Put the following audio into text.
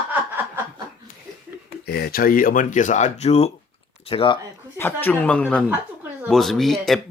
예, 저희 어머니께서 아주 제가 팥죽 먹는 모습이.